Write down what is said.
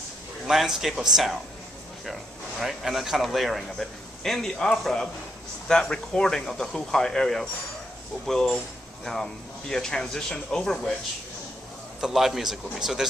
Landscape of sound, here, right? And a kind of layering of it. In the opera, that recording of the Huhai area will be a transition over which the live music will be. So there's